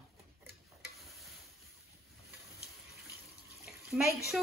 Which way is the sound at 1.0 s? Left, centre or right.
Centre.